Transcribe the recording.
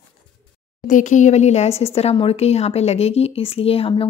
देखिए ये वाली लैस इस तरह मुड़ के यहाँ पे लगेगी, इसलिए हम लोग।